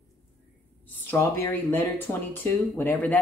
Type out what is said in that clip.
Strawberry letter 22, whatever that